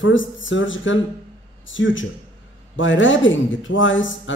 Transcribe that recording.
First surgical suture by wrapping twice.